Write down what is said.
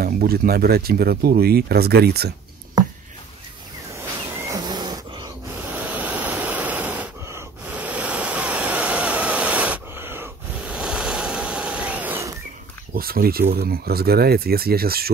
Будет набирать температуру и разгорится. Вот смотрите, вот оно разгорается. Если я сейчас еще